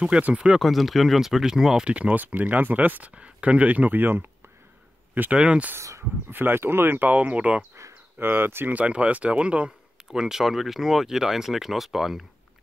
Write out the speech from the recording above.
Suche jetzt im Frühjahr konzentrieren wir uns wirklich nur auf die Knospen. Den ganzen Rest können wir ignorieren. Wir stellen uns vielleicht unter den Baum oder ziehen uns ein paar Äste herunter und schauen wirklich nur jede einzelne Knospe an.